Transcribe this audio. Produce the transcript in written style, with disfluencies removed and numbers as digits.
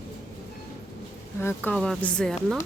Кава в зернах.